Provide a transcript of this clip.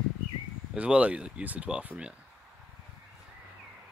Has Willow used the bathroom yet?